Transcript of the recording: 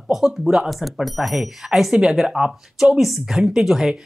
बहुत बुरा असर पड़ता है। ऐसे में अगर आप 24 घंटे जो है